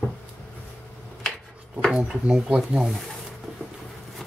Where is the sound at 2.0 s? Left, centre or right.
Centre.